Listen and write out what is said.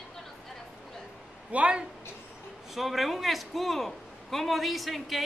¿Cuál? Sobre un escudo. ¿Cómo dicen que